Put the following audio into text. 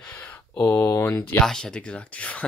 Und ja, ich hätte gesagt, wir fangen